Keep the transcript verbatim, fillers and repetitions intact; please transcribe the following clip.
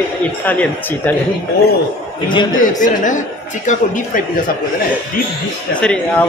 Italian C Italian. ஓ, இது வந்து பேர் என்ன? Chicago deep fry pizza சாப்பிடுறது தானே? Deep dish. சரி.